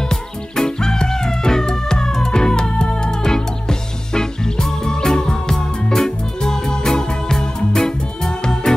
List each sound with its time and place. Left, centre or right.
0.1 s music: centre